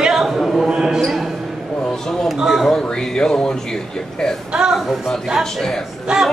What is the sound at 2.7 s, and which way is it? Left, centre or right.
Speech, centre.